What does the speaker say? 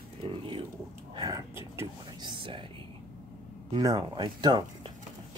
And you have to do what I say. No, I don't.